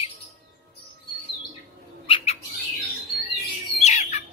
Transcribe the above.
(no speech)